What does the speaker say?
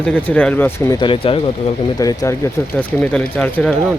থেকে ছেড়ে আসবে আজকে মিতালি 4। গতকালকে মিতালি 4 গিয়েছিল, তো আজকে মিতালি 4 ছেড়ে আসবে।